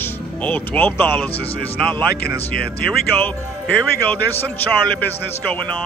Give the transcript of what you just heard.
Oh, $12 is not liking us yet. Here we go. Here we go. There's some Charlie business going on.